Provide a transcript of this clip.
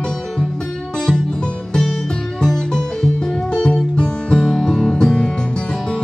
(no speech)